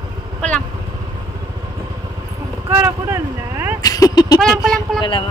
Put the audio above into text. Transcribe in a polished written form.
போலாம். உட்கார கூட இல்ல. போலாம் போலாம் போலாம்.